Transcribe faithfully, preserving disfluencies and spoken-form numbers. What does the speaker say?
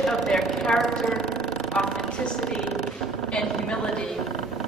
Of their character, authenticity, and humility.